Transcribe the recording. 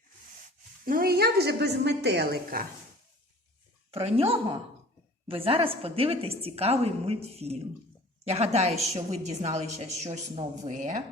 Ну і як же без метелика? Про нього ви зараз подивитесь цікавий мультфільм. Я гадаю, що ви дізналися щось нове.